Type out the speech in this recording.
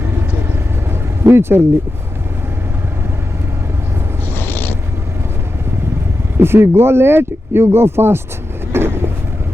Reach early. If you go late, you go fast.